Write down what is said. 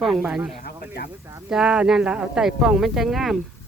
ป้องบาดนี้ เขาก็จับ จ้า นั่นล่ะ เอาใต้ป้องมันจะงาม